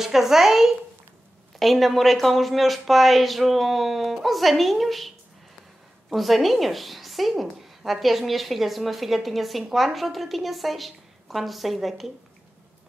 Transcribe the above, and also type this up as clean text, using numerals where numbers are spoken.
Casei, ainda morei com os meus pais uns aninhos, sim. Até as minhas filhas, uma filha tinha 5 anos, outra tinha 6, quando saí daqui.